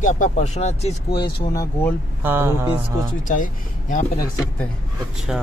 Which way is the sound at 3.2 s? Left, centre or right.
Left.